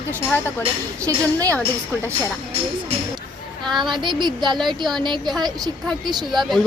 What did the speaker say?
সহায়তা করে, সেজন্যই আমাদের স্কুলটা সেরা। আমাদের বিদ্যালয়টি অনেক শিক্ষার্থী সুলভ।